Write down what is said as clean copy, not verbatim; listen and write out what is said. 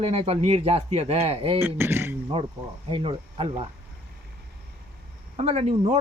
ಏನಾಯ್ತು, ಅಲ್ಲಿ ನೀರು ಜಾಸ್ತಿ ಅದೇ, ಏಯ್ ನೀನು ನೋಡ್ಕೋ, ಏಯ್ ನೋಡು ಅಲ್ವಾ? ಆಮೇಲೆ ನೀವು.